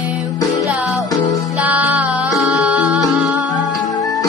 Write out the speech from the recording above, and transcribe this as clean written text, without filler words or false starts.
Huila um la.